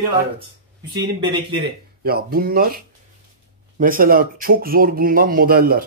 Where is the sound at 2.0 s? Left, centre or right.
Right.